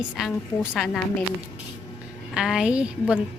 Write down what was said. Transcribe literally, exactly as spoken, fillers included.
Ang pusa namin ay buntis.